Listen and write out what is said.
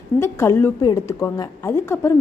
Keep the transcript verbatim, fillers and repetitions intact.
இந்த கல்லுப்பு எடுத்துக்கோங்க. அதுக்கப்புறம்.